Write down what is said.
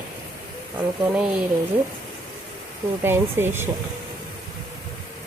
అనుకునే ఈరోజు 2 టైమ్స్ వేసిన.